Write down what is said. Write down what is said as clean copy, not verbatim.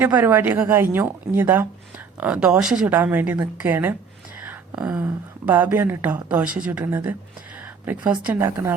പരിപാടിയൊക്കെ കഴിഞ്ഞു. ഇനി ഇതാ ദോശ ചുടാൻ വേണ്ടി നിൽക്കുകയാണ്. ബാബിയാണ് കേട്ടോ ദോശ ചുടുന്നത്. ബ്രേക്ക്ഫാസ്റ്റ് ഉണ്ടാക്കുന്ന.